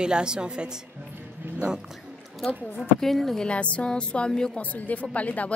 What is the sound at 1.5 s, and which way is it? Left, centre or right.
Music, centre.